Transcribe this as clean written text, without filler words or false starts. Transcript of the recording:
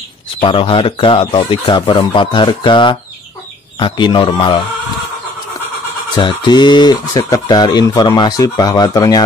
Separuh harga atau 3/4 harga aki normal. Jadi sekedar informasi bahwa ternyata.